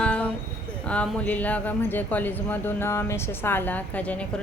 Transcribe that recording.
मुलीला म्हणजे कॉलेजमधून मेसेज आला का जेणेकरून.